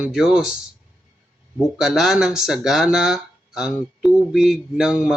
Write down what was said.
Diyos. Bukala ng sagana ang tubig ng